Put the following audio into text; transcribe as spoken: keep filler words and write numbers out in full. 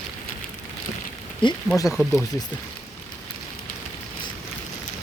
І можна хот-дог з'їсти.